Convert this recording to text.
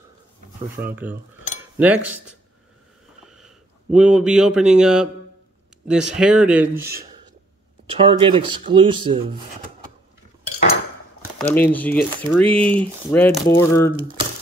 for Franco. Next, we will be opening up this Heritage Target exclusive. That means you get 3 red bordered.